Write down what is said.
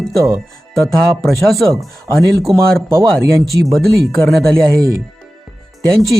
तथा प्रशासक अनिल कुमार पवार यांची बदली करण्यात आली आहे. त्यांची.